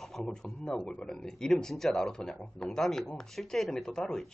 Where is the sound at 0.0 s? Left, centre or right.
Centre.